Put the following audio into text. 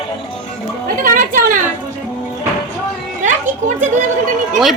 ওই তো দাঁড়াচ্ছেও না। কি করছে দুধের বোতলটা নিতে? ওই।